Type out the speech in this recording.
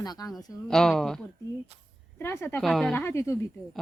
नाका हांगासर. हय. परती त्रास जाता, फातर आहा तितून भितर.